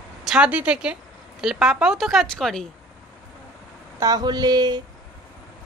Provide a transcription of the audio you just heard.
ছাদি থেকে। তাহলে পাপাও তো কাজ করে। তাহলে।